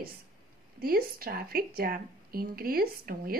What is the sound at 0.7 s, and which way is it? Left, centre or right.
A woman's voice, right.